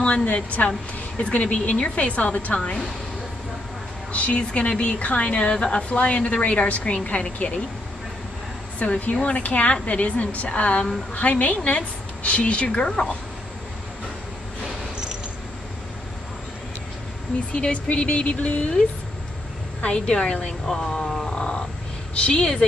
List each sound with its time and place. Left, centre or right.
0.0 s a woman's voice: left
2.5 s a woman's voice: left
4.1 s a woman's voice: left
8.7 s a woman's voice: left
12.6 s a woman's voice: left
17.6 s a woman's voice: left
19.8 s a woman's voice: left
21.3 s roaring cats: left
22.1 s a woman's voice: left